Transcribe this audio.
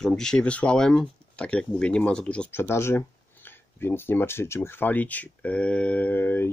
Którą dzisiaj wysłałem. Tak jak mówię, nie ma za dużo sprzedaży, więc nie ma czym chwalić.